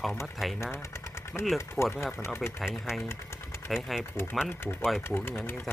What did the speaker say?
เอามาไถนา มันเลิกโพดไหมครับ คันเอาไปไถไฮ่ ไถไฮ่ปลูกมัน ปลูกอ้อย ปลูกอิหยังจั่งซั